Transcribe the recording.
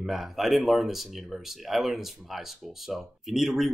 Math. I didn't learn this in university. I learned this from high school. So if you need to